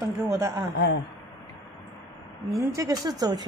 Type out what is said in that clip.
分给我的啊。嗯。您这个是走。